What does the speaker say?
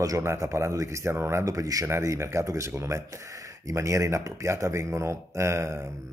La giornata parlando di Cristiano Ronaldo per gli scenari di mercato che secondo me in maniera inappropriata vengono